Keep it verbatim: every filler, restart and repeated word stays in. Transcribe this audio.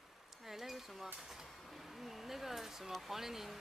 哎，那个什么，嗯，那个什么黄玲玲。